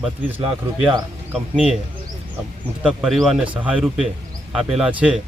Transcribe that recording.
32 લાખ રૂપિયા કંપનીએ મૃતક પરિવારને સહાય રૂપે આપેલા છે.